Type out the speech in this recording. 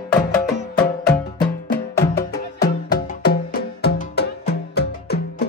(no speech)